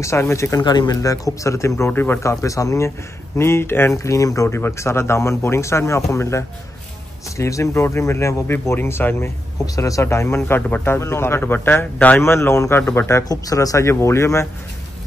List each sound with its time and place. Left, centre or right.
0.0 s speech: left
0.6 s speech: left
1.0 s speech: left
1.9 s a man's voice: left
2.4 s speech: left
3.3 s speech: left
4.6 s speech: left
9.8 s speech: left
10.0 s a man's voice: left
12.2 s a man's voice: left
13.3 s speech: left